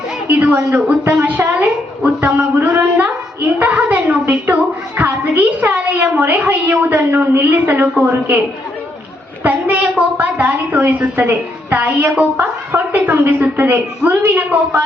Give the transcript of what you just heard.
ಇದು ಒಂದು ಉತ್ತಮ ಶಾಲೆ, ಉತ್ತಮ ಗುರುವೃಂದ. ಇಂತಹದನ್ನು ಬಿಟ್ಟು ಖಾಸಗಿ ಶಾಲೆಯ ಮೊರೆ ಹೊಯ್ಯುವುದನ್ನು ನಿಲ್ಲಿಸಲು ಕೋರಿಕೆ. ತಂದೆಯ ಕೋಪ ದಾರಿ ತೋರಿಸುತ್ತದೆ, ತಾಯಿಯ ಕೋಪ ಹೊಟ್ಟೆ ತುಂಬಿಸುತ್ತದೆ, ಗುರುವಿನ ಕೋಪ.